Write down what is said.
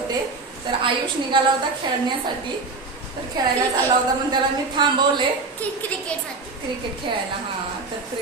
होते. तर आयुष निघाला होता खेळण्यासाठी, तर खेळायला चालला होता, पण त्याला मी थांबवले. क्रिकेटसाठी. क्रिकेट खेळायला. हा, तर.